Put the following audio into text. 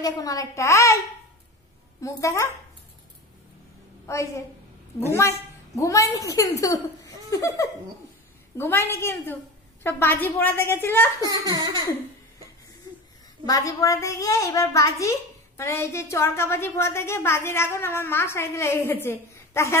দেখুন আরেকটা, এই মুখ দেখা, ওই যে ঘুমায়নি কিন্তু, ঘুমায়নি কিন্তু, সব বাজি পোড়াতে গেছিল। বাজি পোড়াতে গিয়ে এবার বাজি মানে এই যে চরকা বাজি পোড়াতে গিয়ে বাজির আগুন আমার মা শাড়িতে লেগে গেছে, তাই।